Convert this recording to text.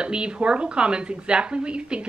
Leave horrible comments exactly what you think.